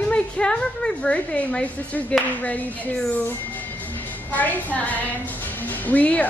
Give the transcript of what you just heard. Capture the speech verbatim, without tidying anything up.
My camera for my birthday. My sister's getting ready to party time. We